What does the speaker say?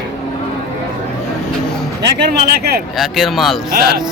একের মাল, একের। একের মাল।